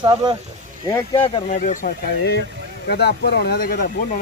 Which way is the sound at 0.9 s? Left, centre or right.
Centre.